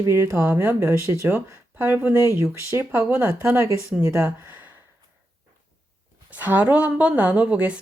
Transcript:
1 더하면 몇이죠? 8분의 60 하고 나타나겠습니다. 4로 한번 나눠보겠습니다.